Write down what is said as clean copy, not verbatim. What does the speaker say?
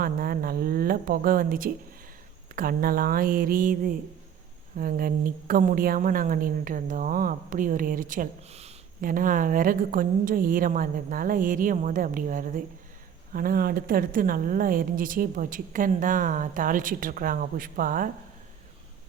ஆனால் நல்லா புகை வந்துச்சு, கண்ணெல்லாம் எரியுது. அங்கே நிற்க முடியாமல் நாங்கள் நின்றுட்டு இருந்தோம். அப்படி ஒரு எரிச்சல். ஏன்னா விறகு கொஞ்சம் ஈரமாக இருந்ததுனால எரியும் போது அப்படி வருது. ஆனால் அடுத்தடுத்து நல்லா எரிஞ்சிச்சு. இப்போ சிக்கன் தான் தாளிச்சிட்ருக்குறாங்க புஷ்பா.